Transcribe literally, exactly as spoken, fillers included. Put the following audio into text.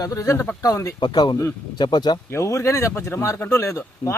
Result పక్కా ఉంది. పక్కా ఉంది, చెప్పొచ్చా? ఎవరికైనా చెప్పొచ్చు, రిమార్క్ అంటూ లేదు.